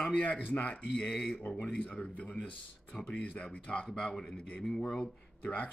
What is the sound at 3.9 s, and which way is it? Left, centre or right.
Speech, centre.